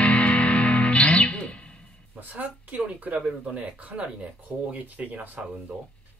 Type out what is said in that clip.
うん。まあ、さっきのに比べるとね、かなりね、攻撃的なサウンド。